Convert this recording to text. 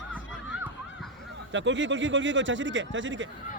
자, 골키, 골키, 골키, 골. 자신 있게, 자신 있게.